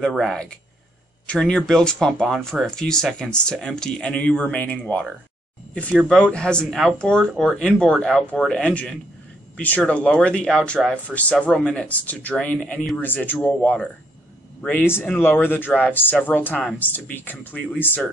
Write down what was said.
The rag. Turn your bilge pump on for a few seconds to empty any remaining water. If your boat has an outboard or inboard outboard engine, be sure to lower the outdrive for several minutes to drain any residual water. Raise and lower the drive several times to be completely certain.